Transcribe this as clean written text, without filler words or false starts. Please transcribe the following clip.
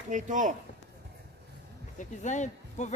Feito. Se quiser.